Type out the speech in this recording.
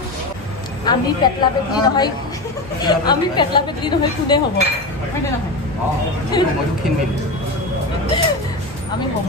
আমি পেটলা পেটলি নহয়, আমি পেটলা পেটলি নহয়, কোনে হ'ব, হয়নে নহয়? অঁ, মইতো ক্ষীণমিন। আমি হ'ব।